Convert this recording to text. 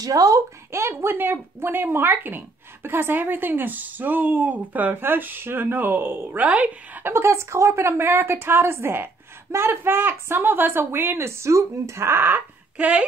Joke and when they're marketing, because everything is so professional, right? And because corporate America taught us that. Matter of fact, some of us are wearing the suit and tie, okay?